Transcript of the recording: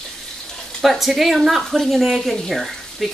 But today I'm not putting an egg in here.